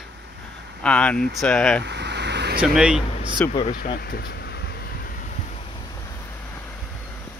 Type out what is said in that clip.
And to me, super attractive.